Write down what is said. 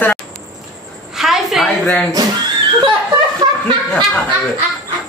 Hi friends. Hi friends.